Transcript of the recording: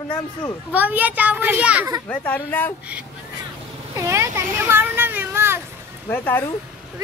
નામ શું? ભવ્ય ચામડિયા. ભાઈ, તારું નામ? હે તને મારું નામ હેમસ. ભાઈ, તારું?